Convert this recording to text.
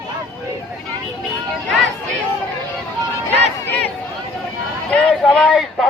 সবাই।